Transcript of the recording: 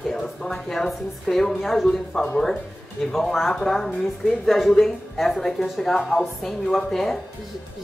Tô naquela, se inscrevam, me ajudem, por favor. E vão lá pra me inscrever e ajudem essa daqui a chegar aos 100 mil até.